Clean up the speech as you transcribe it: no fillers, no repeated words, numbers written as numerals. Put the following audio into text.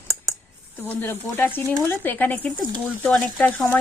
তো বন্ধুরা, গোটা চিনি হলে তো এখানে কিন্তু গুলতে অনেকটা সময়।